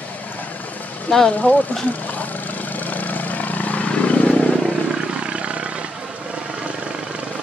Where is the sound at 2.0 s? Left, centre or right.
Left.